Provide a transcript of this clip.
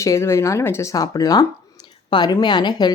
எது வேணாலும் வச்சு சாப்பிடலாம். இப்போ அருமையான.